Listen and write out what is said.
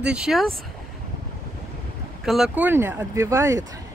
Сейчас колокольня отбивает.